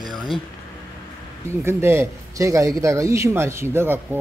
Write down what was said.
지금 근데 제가 여기다가 20마리씩 넣어갖고.